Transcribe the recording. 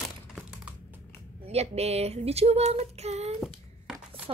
Lihat deh, lucu banget kan?